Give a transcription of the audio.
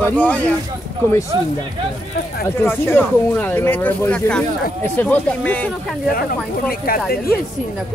Parisi come sindaco, al Consiglio Comunale l'onorevole Gelmini, e se vota. Io sono candidata qua in Forza Italia, lui è il sindaco.